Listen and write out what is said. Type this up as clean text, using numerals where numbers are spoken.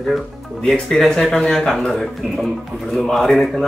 ഒരു പുതിയ എക്സ്പീരിയൻസ് ആയിട്ടാണ് ഞാൻ കണ്ടത്. ഇപ്പം ഇവിടുന്ന് മാറി നിൽക്കുന്ന.